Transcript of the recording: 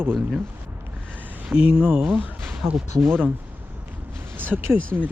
거든요. 잉어하고 붕어랑 섞여 있습니다.